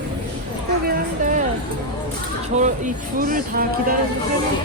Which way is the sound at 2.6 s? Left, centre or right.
Right.